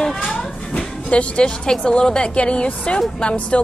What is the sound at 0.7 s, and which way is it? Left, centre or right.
Music, left.